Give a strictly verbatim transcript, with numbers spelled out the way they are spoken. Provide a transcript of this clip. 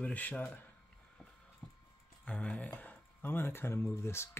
Give it a shot. All right, I'm gonna kind of move this.